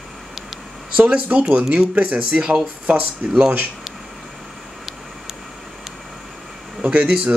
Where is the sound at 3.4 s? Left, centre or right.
Right.